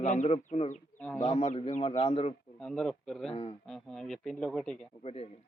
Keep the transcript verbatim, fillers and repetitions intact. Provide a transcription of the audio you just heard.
అందరూ ఒప్పుకున్నారు. బామ్మర్లు బీమ్మర్లు అందరూ ఒప్పుకున్నారు. అందరు ఒప్పుకుర్రా? ఆ. ఆహా, ఇక పెండ్లి ఒకటి ఇక. ఒకటే.